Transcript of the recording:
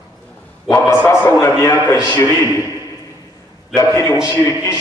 Kwamba sasa una miaka 20 lakini ushirikishi.